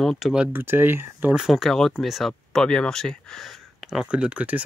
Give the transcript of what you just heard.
Tomate bouteille, dans le fond carotte, mais ça n'a pas bien marché. Alors que de l'autre côté, ça